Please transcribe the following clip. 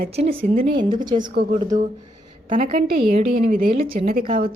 నచ్చిన సింధునే ఎందుకు చేసుకోకూడదు? తనకంటే 7-8 ఏళ్ళు చిన్నది కావచ్చు.